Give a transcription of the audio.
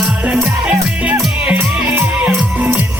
ಕೈ ಬಿಡಿಗಿ.